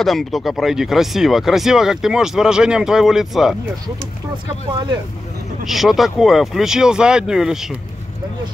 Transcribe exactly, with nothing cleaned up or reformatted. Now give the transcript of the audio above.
Рядом только пройди, красиво. Красиво, как ты можешь, с выражением твоего лица. Нет, что тут раскопали? Что такое? Включил заднюю или что?